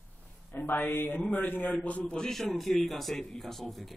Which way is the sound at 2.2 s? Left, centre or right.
Centre.